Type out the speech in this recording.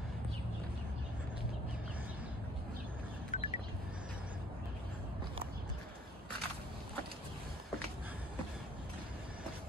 (no speech)